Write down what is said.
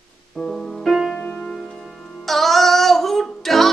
Oh,